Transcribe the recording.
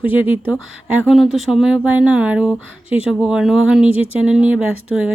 খুঁজে দিত। এখনও তো সময়ও পায় না, আর ও সেই সব ও এখন নিজের চ্যানেল নিয়ে ব্যস্ত হয়ে গেছে।